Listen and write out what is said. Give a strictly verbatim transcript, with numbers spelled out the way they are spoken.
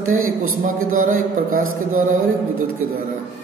हैं, एक ऊष्मा के द्वारा, एक प्रकाश के द्वारा और एक विद्युत के द्वारा।